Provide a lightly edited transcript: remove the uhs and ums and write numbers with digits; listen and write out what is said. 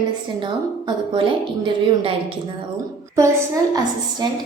Test ഉണ്ടാവും, അതുപോലെ interview ഉണ്ടായിരിക്കുന്നതാവും. Personal assistant.